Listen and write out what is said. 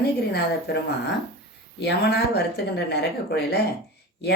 அருணகிரிநாத பெருமான் யமனார் வருத்துகின்ற நரக குழியில்.